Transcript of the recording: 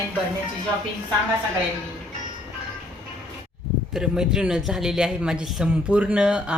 भरण्याची शॉपिंग सांगा सगळ्यांनी. तर मैत्रिणी, झालेली आहे माझी संपूर्ण.